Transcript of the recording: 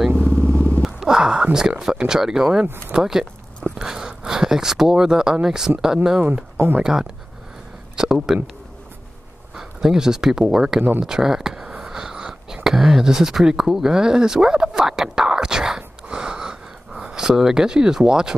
I'm just gonna fucking try to go in. Fuck it. Explore the unknown. Oh my god. It's open. I think it's just people working on the track. Okay, this is pretty cool, guys. We're at the fucking dog track. So I guess you just watch.